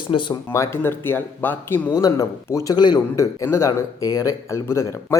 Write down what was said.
മാറ്റി നിർത്തിയാൽ ബാക്കി മൂന്നെണ്ണവും പൂച്ചകളിലുണ്ട് എന്നതാണ് ഏറെ അത്ഭുതകരം.